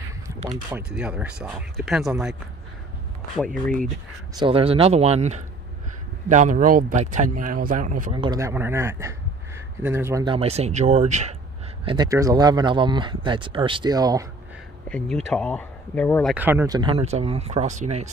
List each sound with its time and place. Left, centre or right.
0.7 s speech: centre
3.6 s speech: centre
4.4 s speech: right
8.1 s speech: centre
14.9 s speech: centre; by 18.1 s right